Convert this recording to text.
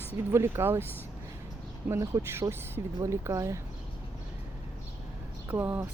Відволікались. Мене хоч щось відволікає. Клас.